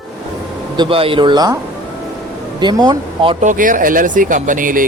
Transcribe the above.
ദുബായിലുള്ള ഡിമോൺ auto care LLC കമ്പനിയിലേക്ക്.